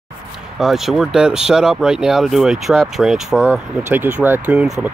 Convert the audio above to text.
All right, so we're set up right now to do a trap transfer. I'm gonna take this raccoon from a